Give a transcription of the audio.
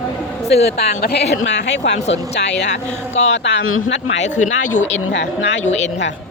สื่อต่างประเทศมาให้ความสนใจนะคะ ก็ตามนัดหมายก็คือหน้า UN ค่ะ หน้า UN ค่ะ